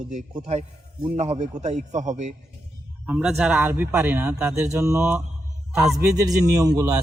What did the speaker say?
যে কোথায় গুন্না হবে, কোথায় ইকফা হবে। আমরা যারা আরবি পারি না তাদের জন্য তাজবিদের যে নিয়মগুলো।